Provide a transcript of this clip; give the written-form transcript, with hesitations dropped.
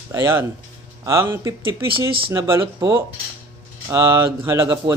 Ayan. Ang 50 pieces na balot po, halaga po.